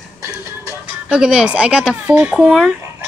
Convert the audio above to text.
Look at this. I got the full corn.